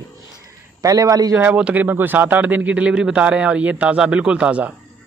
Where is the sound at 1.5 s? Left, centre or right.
Right.